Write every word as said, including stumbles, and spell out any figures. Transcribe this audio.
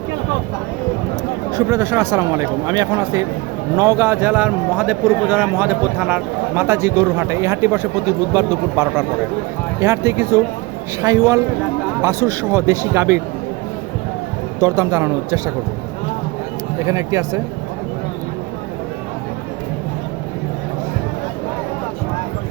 সুপ্রিয় দর্শক, আসসালামু আলাইকুম। আমি এখন আছি নওগাঁ জেলার মহাদেবপুর উপজেলার মহাদেবপুর থানার মাতাজি গরুর হাটে। এই হাটটি বসে প্রতি বুধবার দুপুর বারোটার পরে। এই হাট থেকে কিছু শাহিওয়াল বাছুর সহ দেশি গাভীর দরদাম জানানোর চেষ্টা করব। এখানে একটি আছে।